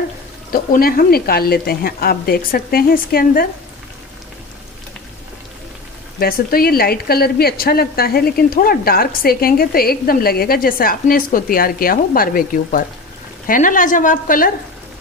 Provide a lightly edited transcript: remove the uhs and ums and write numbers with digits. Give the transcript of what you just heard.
तो उन्हें हम निकाल लेते हैं। आप देख सकते हैं इसके अंदर, वैसे तो ये लाइट कलर भी अच्छा लगता है, लेकिन थोड़ा डार्क सेकेंगे तो एकदम लगेगा जैसे आपने इसको तैयार किया हो बारबेक्यू पर, है ना लाजवाब कलर।